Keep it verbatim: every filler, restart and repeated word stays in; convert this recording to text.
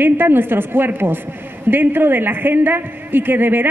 Nuestros cuerpos dentro de la agenda y que deberá.